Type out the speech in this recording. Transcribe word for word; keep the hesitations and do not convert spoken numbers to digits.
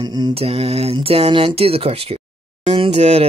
Dun, dun, dun, do the corkscrew.